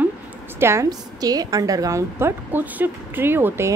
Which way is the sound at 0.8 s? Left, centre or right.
Right.